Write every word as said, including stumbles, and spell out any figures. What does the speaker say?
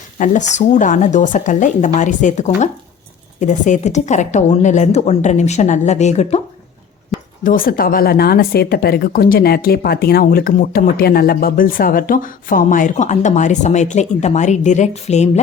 நல்ல சூடான தோசைக்கல்லை இந்த மாதிரி சேர்த்துக்கோங்க. இதை சேர்த்துட்டு கரெக்டாக ஒன்றுலேருந்து ஒன்றரை நிமிஷம் நல்லா வேகட்டும். தோசை தவால நானை சேர்த்த பிறகு கொஞ்சம் நேரத்துலேயே பார்த்தீங்கன்னா உங்களுக்கு முட்டை முட்டையாக நல்லா பபுள்ஸாகட்டும் ஃபார்ம் ஆயிருக்கும். அந்த மாதிரி சமயத்தில் இந்த மாதிரி டிரெக்ட் ஃப்ளேமில்.